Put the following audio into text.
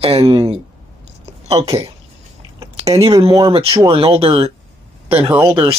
And, okay. And even more mature and older than her older